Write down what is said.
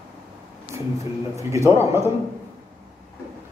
في الجيتار عامة.